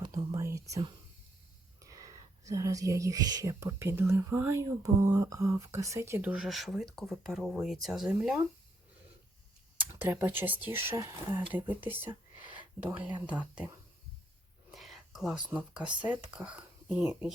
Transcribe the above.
Подобається. Зараз я їх ще попідливаю, бо в касеті дуже швидко випаровується земля. Треба частіше дивитися, доглядати. Класно в касетках. І